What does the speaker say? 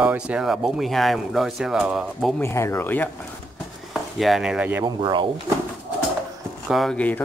Đôi sẽ là 42, một đôi sẽ là 42 rưỡi á. Giày này là giày bóng rổ, có ghi rất.